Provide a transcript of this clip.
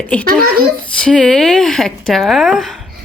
এটা হচ্ছে একটা।